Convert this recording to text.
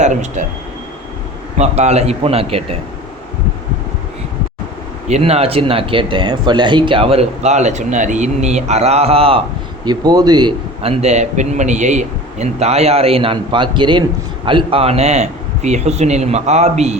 ஆரம்பிச்சிட்டார். கால இப்போ நான் கேட்டேன், என்ன ஆச்சுன்னு நான் கேட்டேன். ஃபலஹிக்க அவர் கால சொன்னார், இன்னி அராஹா, இப்போது அந்த பெண்மணியை என் தாயாரை நான் பார்க்கிறேன். அல் ஆன ஃபி ஹுஸ்னில் மஆபி.